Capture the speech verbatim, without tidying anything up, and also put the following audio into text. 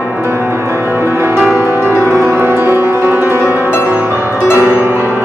(no speech)